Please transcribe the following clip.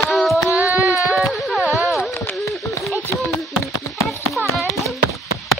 It was have fun.